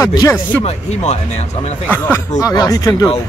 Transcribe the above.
Yes, he might announce. I mean, I think a lot of the broadcasters Oh, yeah, he can do it.